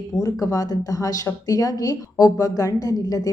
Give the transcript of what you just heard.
ಪೂರಕವಾದಂತಹ ಶಕ್ತಿಯಾಗಿ ಒಬ್ಬ ಗಂಡನಿಲ್ಲದೆ.